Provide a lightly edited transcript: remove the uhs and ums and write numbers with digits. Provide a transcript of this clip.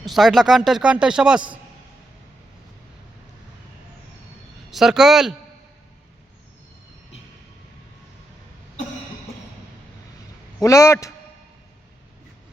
साईडला कांटच कांटच, शबास. सर्कल. उलट.